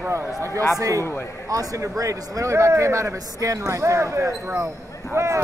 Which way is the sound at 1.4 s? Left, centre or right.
Right.